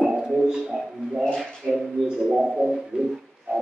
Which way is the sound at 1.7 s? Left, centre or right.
Centre.